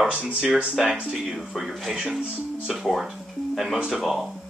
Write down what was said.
Our sincerest thanks to you for your patience, support, and most of all,